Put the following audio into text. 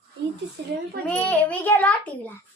ही तिसरी. मी गेलो आठवीला.